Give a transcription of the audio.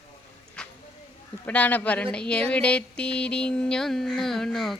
ഇപ്പോഴാണ് പറയണ്ടത്, എവിടെ തിരിഞ്ഞൊന്നു.